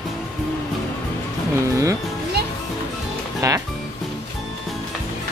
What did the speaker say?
Hmm? Ha?